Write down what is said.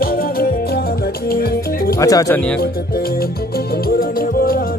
Acha niweke.